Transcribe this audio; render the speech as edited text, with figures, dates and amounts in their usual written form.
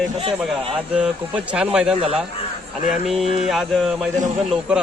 कसं आहे बघा, आज खूपच छान मैदान झाला आणि आम्ही आज मैदानामधून लवकर.